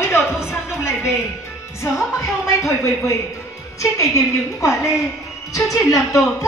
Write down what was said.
Độ thu sang đông lại về, gió bắc heo may thổi vời vời, trên cành đều những quả lê, cho chim làm tổ.